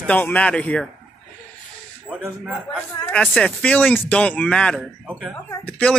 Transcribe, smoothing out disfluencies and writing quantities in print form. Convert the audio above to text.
Don't matter here. What doesn't matter? I said feelings don't matter. Okay. The feelings.